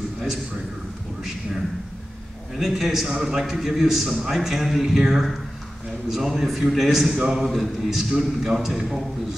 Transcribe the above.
Icebreaker Polarstern. In any case, I would like to give you some eye candy here. It was only a few days ago that the student Gaute Hope is